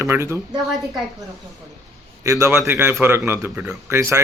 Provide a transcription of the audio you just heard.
મળ્યું હતું? દવાથી કાંઈ ફરક ન પડ્યો. એ દવાથી કાંઈ ફરક નહોતો પડ્યો? કંઈ સાઈડ?